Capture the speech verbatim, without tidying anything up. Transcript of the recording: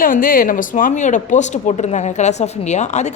வந்து நம்ம சுவாமியோட போஸ்ட் போட்டிருந்தாங்க கலர்ஸ் ஆஃப் இந்தியா. அதுக்கு.